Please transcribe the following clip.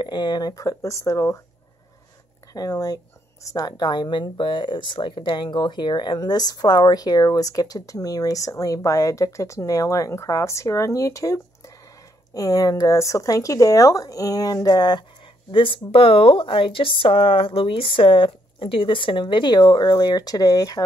And I put this little kind of like, it's not diamond, but it's like a dangle here. And this flower here was gifted to me recently by Addicted to Nail Art and Crafts here on YouTube. And so thank you, Dale. And this bow, I just saw Louisa do this in a video earlier today, how